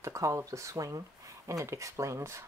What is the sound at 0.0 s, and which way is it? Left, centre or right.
Speech, right.